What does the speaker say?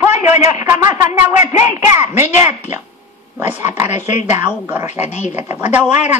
Pas, là, je commence à en avoir plein le cœur. Minute, là. Va sa paresseuse d'en haut, garoche la neige, là. Va donc voir.